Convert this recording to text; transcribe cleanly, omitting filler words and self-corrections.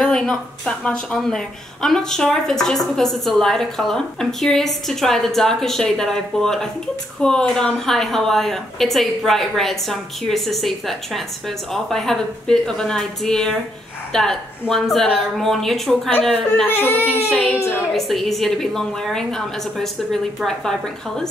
Really not that much on there. I'm not sure if it's just because it's a lighter color. I'm curious to try the darker shade that I bought. I think it's called Hi Hawaya. It's a bright red, so I'm curious to see if that transfers off. I have a bit of an idea that ones that are more neutral, kind of natural looking shades are obviously easier to be long wearing as opposed to the really bright, vibrant colors.